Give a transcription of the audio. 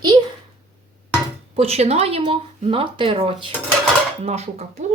І починаємо натирати нашу капусту.